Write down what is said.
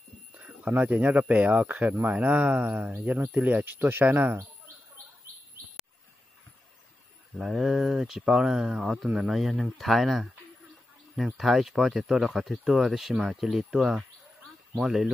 Họ nói chỉ nhớ ra bể ở khẩn mãi nè, dân nó tiêu liệt chỉ tôi sai nè. Là chỉ bao nè, ở tuần nó dân nâng thái nè, nâng thái chỉ bao thì tôi là khỏi thứ tua, thế mà chỉ lý tua, mua lấy.